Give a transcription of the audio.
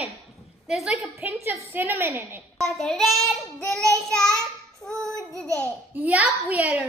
There's like a pinch of cinnamon in it. The red delicious food today. Yep, we had a